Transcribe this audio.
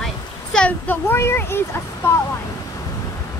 So the Warrior is a spotlight.